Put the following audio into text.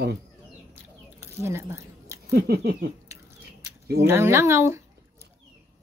Yan na ba? Yung ulam Langaw.